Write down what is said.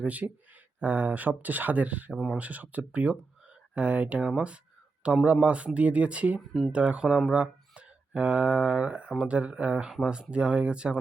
বেশি সবচেয়ে স্বাদের এবং মানুষের সবচেয়ে প্রিয় এই ট্যাংরা মাছ। তো আমরা মাছ দিয়ে দিয়েছি। তো এখন আমরা আমাদের মাছ দেওয়া হয়ে গেছে। এখন।